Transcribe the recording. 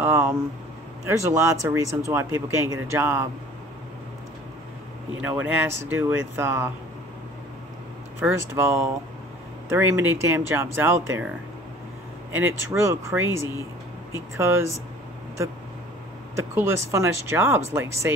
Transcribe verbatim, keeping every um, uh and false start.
Um, there's lots of reasons why people can't get a job. You know, it has to do with, uh, first of all, there ain't many damn jobs out there. And it's real crazy because the, the coolest, funnest jobs, like, say,